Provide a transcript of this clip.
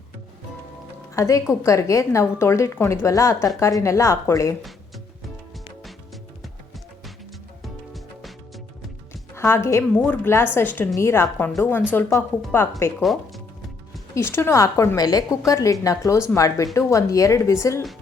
ಅದೇ ಕುಕ್ಕರ್ಗೆ ನಾವು ತೊಳೆದಿಟ್ಕೊಂಡಿದ್ವಲ್ಲ ಆ ತರಕಾರಿನೆಲ್ಲ ಹಾಕ್ಕೊಳ್ಳಿ. ಹಾಗೆ 3 ಗ್ಲಾಸಷ್ಟು ನೀರು ಹಾಕ್ಕೊಂಡು ಒಂದು ಸ್ವಲ್ಪ ಉಪ್ಪು ಹಾಕಬೇಕು. ಇಷ್ಟನ್ನು ಹಾಕ್ಕೊಂಡ್ಮೇಲೆ ಕುಕ್ಕರ್ ಲಿಡ್ನ ಕ್ಲೋಸ್ ಮಾಡಿಬಿಟ್ಟು ಒಂದು 2 ವಿಸಿಲ್.